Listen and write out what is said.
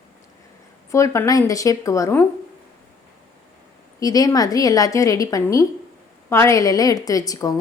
Fold பண்ணால் இந்த ஷேப்க்கு வரும். இதே மாதிரி எல்லாத்தையும் ரெடி பண்ணி வாழை இலையில எடுத்து வச்சுக்கோங்க.